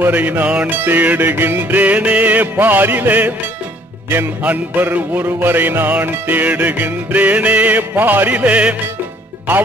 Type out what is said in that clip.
நான் தேடுகின்றேனே பாரிலே, என் அன்பர் ஒருவரை நான் தேடுகின்றேனே பாரிலே.